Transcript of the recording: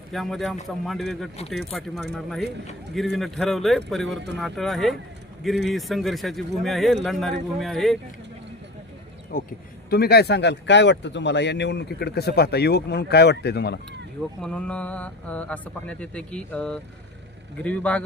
त्यामध्ये आमचा मांडवे गट कुठेही पाठीमागणार नाही. गिरवीनं ठरवलंय, परिवर्तन अटळ आहे. गिरवी ही संघर्षाची भूमी आहे, लढणारी भूमी आहे. ओके, तुम्ही काय सांगाल, काय वाटतं तुम्हाला या निवडणुकीकडे कसं पाहता, युवक म्हणून काय वाटतंय तुम्हाला? युवक म्हणून असं पाहण्यात येते की गिरवी भाग.